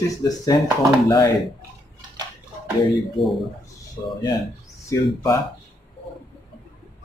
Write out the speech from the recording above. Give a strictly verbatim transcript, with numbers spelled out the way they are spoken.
This is the Zenfone Live. There you go. So, yan. Sealed pa.